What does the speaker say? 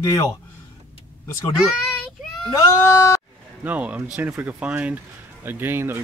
Deal. Let's go do it. No! No, I'm seeing if we can find a game that we